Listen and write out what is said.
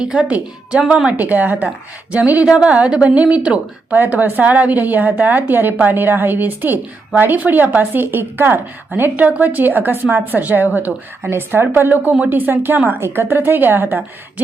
ખાતે જમવા માટે ગયા હતા. જમી લીધા બાદ બંને મિત્રો પરત વલસાડ આવી રહ્યા હતા, ત્યારે પારનેરા હાઈવે સ્થિત વાડી ફળિયા પાસે એક કાર અને ટ્રક વચ્ચે અકસ્માત સર્જાયો હતો અને સ્થળ પર લોકો મોટી સંખ્યામાં એકત્ર થઈ ગયા હતા. જે